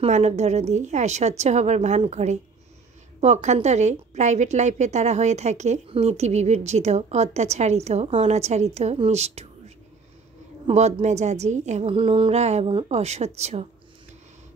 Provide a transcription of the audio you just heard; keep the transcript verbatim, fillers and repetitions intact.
মানবদরদি আর স্বচ্ছ হবার ভান করে। পক্ষান্তরে প্রাইভেট লাইফে তারা হয়ে থাকে নীতি বিবর্জিত, অত্যাচারিত, অনাচারিত, নিষ্ঠুর, বদমেজাজি এবং নোংরা এবং অস্বচ্ছ।